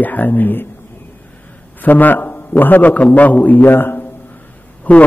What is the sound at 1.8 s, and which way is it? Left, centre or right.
A man's voice, left.